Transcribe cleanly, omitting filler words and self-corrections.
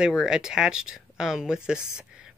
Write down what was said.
They were attached with this